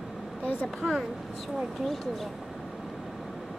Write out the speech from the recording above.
There's a pond. Sure, drinking it.